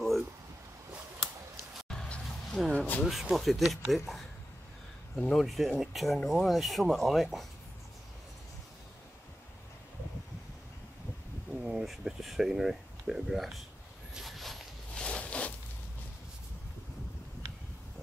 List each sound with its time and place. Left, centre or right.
2.6 s speech: centre
5.1 s speech: centre
11.5 s a sound: centre
11.8 s speech: centre
14.1 s a sound: centre
15.0 s zipper: centre